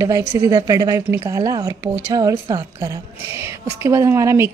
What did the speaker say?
Wipe से सीधा paid wipe निकाला और पोछा और साफ़ करा। उसके बाद हमारा।